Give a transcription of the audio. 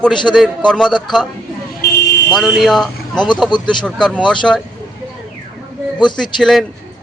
পরিষদের কর্মাধ্যক্ষা মাননীয়া মমতা বুদ্ধ সরকার মহাশয় উপস্থিত ছিলেন।